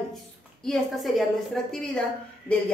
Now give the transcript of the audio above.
Listo. Y esta sería nuestra actividad del día.